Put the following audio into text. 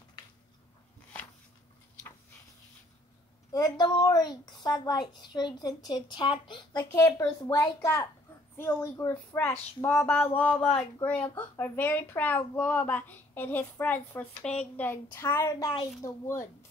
In the morning, sunlight streams into the tent. The campers wake up feeling refreshed. Mama, Llama, and Graham are very proud of Llama and his friends for spending the entire night in the woods.